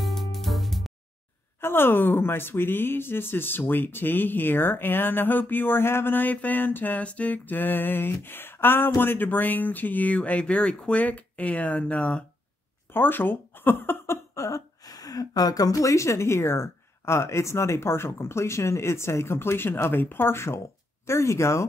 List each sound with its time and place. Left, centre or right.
0.0 s music: centre
1.6 s speech: left
12.9 s speech: left